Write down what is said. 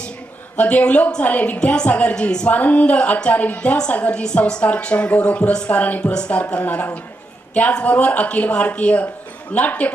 देवलोक झाले विद्यासागरजी, स्वानंद आचार्य विद्यासागरजी संस्कारक्षम गौरव पुरस्कार आणि पुरस्कार करणार आहोत. त्याचबरोबर अखिल भारतीय नाट्य.